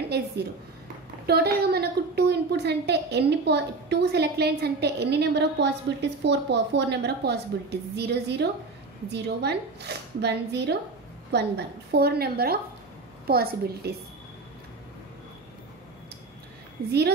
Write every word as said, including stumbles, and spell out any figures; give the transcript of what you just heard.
S zero. టోటల్గా మనకు two inputs అంటే ఎన్ని పా two select lines అంటే ఎన్ని number of possibilities? Four four number of possibilities. Zero zero, zero one, one zero, one one, four number of possibilities. Zero.